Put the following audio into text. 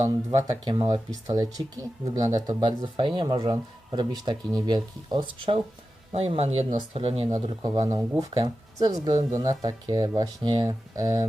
On dwa takie małe pistoleciki, wygląda to bardzo fajnie, może on robić taki niewielki ostrzał. No i ma jednostronnie nadrukowaną główkę ze względu na takie właśnie.